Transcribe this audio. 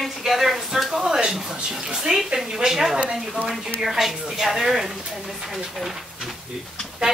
Together in a circle, and you sleep and you wake up and then you go and do your hikes together and this kind of thing.